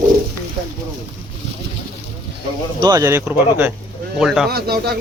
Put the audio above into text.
2001 रुपये बिकाय गोल्टा.